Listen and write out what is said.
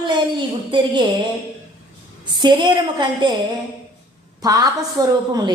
లేని ఈ గుర్తెరిగే శరీరము కంటే పాపస్వరూపం.